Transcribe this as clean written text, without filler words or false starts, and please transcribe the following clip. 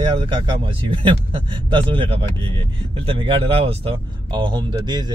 یار، زه کاکا ماسي وایم، تاسو ولې خفه کېږئ؟ دلته مې ګاډی راوسته او هم د دې.